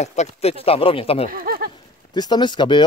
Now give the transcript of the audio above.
Tak teď tam, rovně, tam je. Ty jsi tam dneska byl.